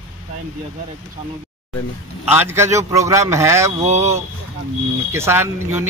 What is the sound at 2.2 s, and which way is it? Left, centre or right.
A man's voice, centre.